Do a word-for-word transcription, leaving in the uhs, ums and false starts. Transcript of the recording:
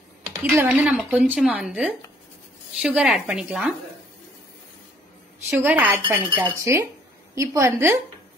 இதுல வந்து நம்ம கொஞ்சமா வந்து சுகர் ஆட் பண்ணிக்கலாம். Sugar add பண்ணிட்டாச்சு. இப்போ வந்து